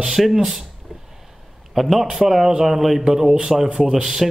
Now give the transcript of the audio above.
Sins, and not for ours only, but also for the